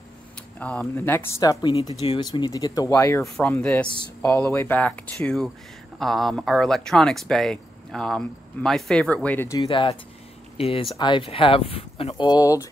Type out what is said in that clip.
The next step we need to do is we need to get the wire from this all the way back to our electronics bay. My favorite way to do that is I have an old